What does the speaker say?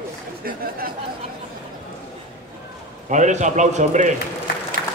A ver ese aplauso, hombre.